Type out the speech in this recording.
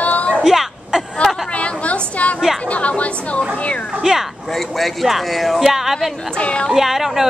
Yeah. All around, little stuff. Yeah. I want snow here. Yeah. Great waggy tail. Yeah, I've been. Tail. Yeah, I don't know.